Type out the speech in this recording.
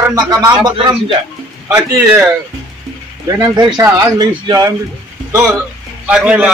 Maka mang bakram. Ati benang dersa ang lingsi jam. Do ati.